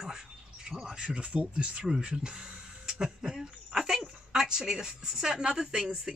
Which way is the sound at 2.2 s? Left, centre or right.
Right.